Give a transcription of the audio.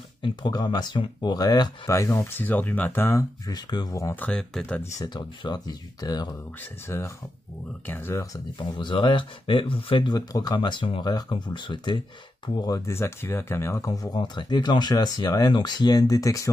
Une programmation horaire, par exemple 6 heures du matin, jusque vous rentrez peut-être à 17 heures du soir, 18 heures ou 16 heures ou 15 heures, ça dépend de vos horaires, mais vous faites votre programmation horaire comme vous le souhaitez pour désactiver la caméra quand vous rentrez. Déclencher la sirène, donc s'il y a une détection